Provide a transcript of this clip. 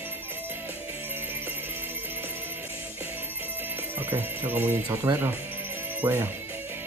Ok, cho còn 1600m thôi. Quê à.